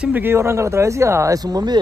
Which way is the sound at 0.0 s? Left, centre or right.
Centre.